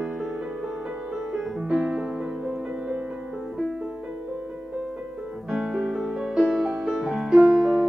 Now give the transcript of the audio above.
(no speech)